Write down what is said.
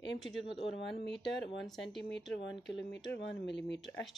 أمۍ چھُ دیُتمُت اورٕ 1 metre, 1 centimetre, 1 kilometre, 1 millimetre۔ اَسہِ۔